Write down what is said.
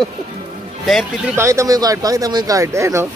33, pakita mo yung card, pakita mo yung card. Ayan, oh.